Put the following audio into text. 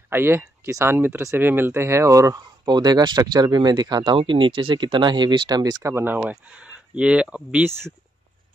आइए किसान मित्र से भी मिलते हैं और पौधे का स्ट्रक्चर भी मैं दिखाता हूँ कि नीचे से कितना हेवी स्टम्प इसका बना हुआ है। ये 20